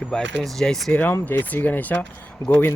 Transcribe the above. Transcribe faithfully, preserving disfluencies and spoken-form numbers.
Bye friends, Jai Sriram, Jai Shri Ganesha, Govinda.